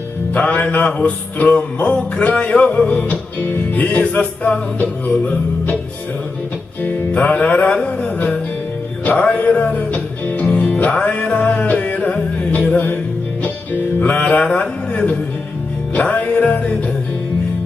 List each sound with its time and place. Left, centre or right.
0.3 s music: left
6.8 s music: left
14.0 s music: left
14.5 s speech: left
16.0 s music: left